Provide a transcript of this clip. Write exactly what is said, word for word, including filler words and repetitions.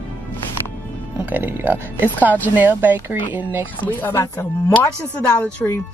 Okay, there you go. It's called Janelle Bakery, and next we are about to march into Dollar Tree.